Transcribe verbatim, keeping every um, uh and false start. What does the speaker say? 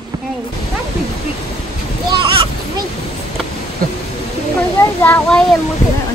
Hey, that's pretty big. Yeah, that's big. Can we go that way and look at